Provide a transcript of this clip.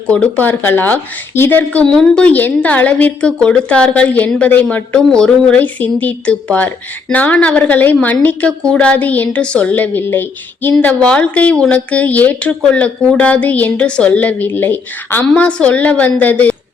கொடுப்பார்களா? இதற்கு முன்பு எந்த அளவிற்கு கொடுத்தார்கள் என்பதை மட்டும் ஒருமுறை சிந்தித்துப் பார். நான் அவர்களை மன்னிக்க கூடாது என்று சொல்லவில்லை. இந்த வாழ்க்கை உனக்கு ஏற்றுக்கொள்ளக் கூடாது என்று சொல்லவில்லை. அம்மா சொல்ல வந்தது.